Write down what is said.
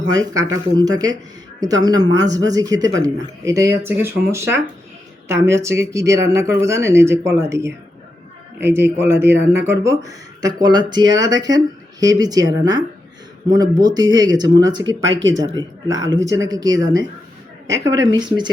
হয়, কাটা কম থাকে, কিন্তু আমি না মাছ ভাজি খেতে পারি না, এটাই হচ্ছে গিয়ে সমস্যা। তা আমি হচ্ছে গিয়ে কী দিয়ে রান্না করবো জানেন? এই যে কলা দিয়ে, এই যে কলা দিয়ে রান্না করব। তা কলার চেহারা দেখেন, হেভি চেহারা না, মনে বতি হয়ে গেছে, মনে হচ্ছে কি পাইকে যাবে, লাল হয়েছে নাকি কে জানে, একেবারে মিশমিশে।